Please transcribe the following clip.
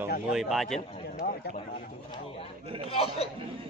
13-9.